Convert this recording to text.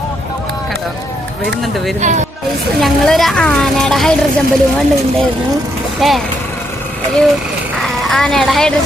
കണ്ടോ, വരുന്നുണ്ട് വരുന്നുണ്ട്. ഞങ്ങളൊരു ആനയുടെ ഹൈഡ്രജൻ ബലൂൺ കണ്ടിട്ടുണ്ടായിരുന്നു അല്ലേ? ഒരു ആനയുടെ ഹൈഡ്രജൻ.